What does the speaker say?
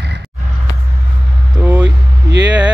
तो ये है।